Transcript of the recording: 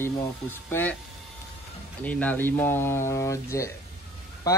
5 full spec. Ni 65 Z.